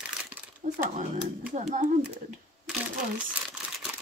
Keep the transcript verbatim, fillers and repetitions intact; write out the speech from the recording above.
What's that one then? Is that nine hundred? Yeah, it was.